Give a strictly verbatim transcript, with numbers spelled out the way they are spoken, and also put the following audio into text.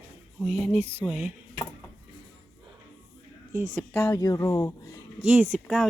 อุ้ยอันนี้สวย ยี่สิบเก้ายูโร ยี่สิบเก้า